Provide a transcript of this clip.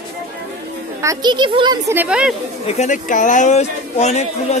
আর কি কি ফুল আনছেন এবার? এখানে কালার অনেক ফুল।